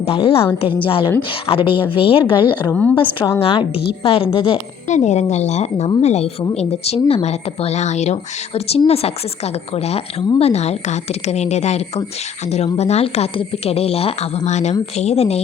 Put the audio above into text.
டல்லாகவும் தெரிஞ்சாலும் அதோடைய வேர்கள் ரொம்ப ஸ்ட்ராங்காக டீப்பாக இருந்தது. சில நேரங்களில் நம்ம லைஃபும் இந்த சின்ன மரத்தை போல் ஆயிரும். ஒரு சின்ன சக்ஸஸ்க்காக கூட ரொம்ப நாள் காத்திருக்க வேண்டியதாக இருக்கும். அந்த ரொம்ப நாள் காத்திருப்புக்கு இடையில அவமானம், வேதனை.